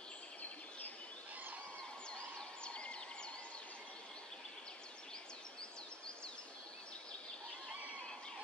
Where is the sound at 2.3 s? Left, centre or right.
Left.